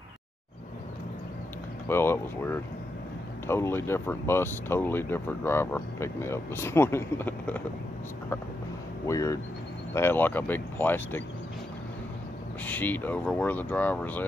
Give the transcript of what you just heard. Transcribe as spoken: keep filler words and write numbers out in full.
Well, that was weird. Totally different bus, totally different driver picked me up this morning. It's weird. They had like a big plastic sheet over where the driver's at.